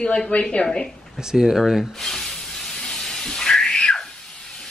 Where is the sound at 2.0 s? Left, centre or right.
Centre.